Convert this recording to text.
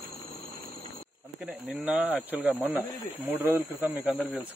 అందుకనే నిన్న యాక్చువల్గా మొన్న 3 రోజుల క్రితం మీకు అందరికీ తెలుసు.